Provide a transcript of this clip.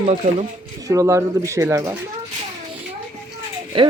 Bakalım. Şuralarda da bir şeyler var. Evet.